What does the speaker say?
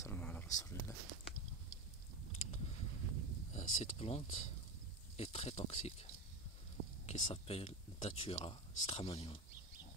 Cette plante est très toxique qui s'appelle Datura stramonium.